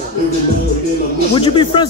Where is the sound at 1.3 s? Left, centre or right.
Centre.